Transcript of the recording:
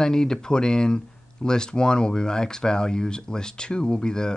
I need to put in list 1 will be my x values, list 2 will be the